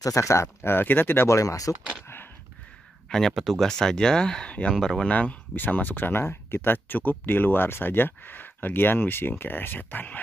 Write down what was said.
Sesaat. Kita tidak boleh masuk. Hanya petugas saja yang berwenang bisa masuk sana. Kita cukup di luar saja. Lagian bising kayak setan.